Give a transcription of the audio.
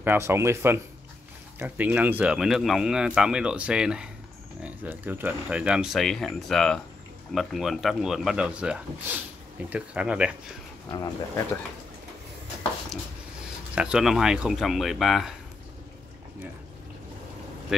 Cao 60 phân. Các tính năng rửa với nước nóng 80 độ C này. Đấy, rửa tiêu chuẩn, thời gian sấy, hẹn giờ, bật nguồn, tắt nguồn, bắt đầu rửa. Hình thức khá là đẹp, làm đẹp hết rồi. Sản xuất năm 2013.